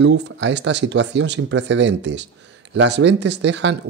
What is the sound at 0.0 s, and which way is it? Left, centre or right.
Speech, right.